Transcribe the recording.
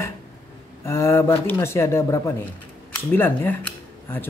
Berarti masih ada berapa nih? 9 ya. Nah,